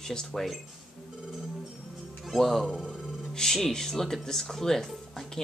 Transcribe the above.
Just wait. Whoa. Sheesh, look at this cliff. I can't.